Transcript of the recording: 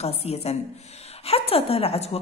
قاسية حتى طالعته.